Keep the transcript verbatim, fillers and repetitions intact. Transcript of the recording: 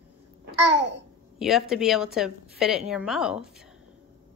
Oh. You have to be able to fit it in your mouth.